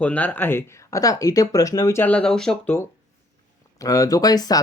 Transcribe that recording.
होणार आहे. आता इथे प्रश्न विचारला जाऊ शकतो, जो काही